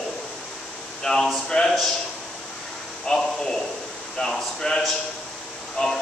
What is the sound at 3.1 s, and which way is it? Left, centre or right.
A man's voice, centre.